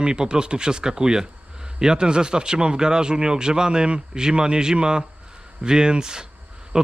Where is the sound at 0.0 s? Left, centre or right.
Right.